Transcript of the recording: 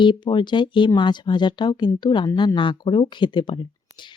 এই পর্যায়ে এই মাছ ভাজাটাও কিন্তু রান্না না করেও খেতে পারেন।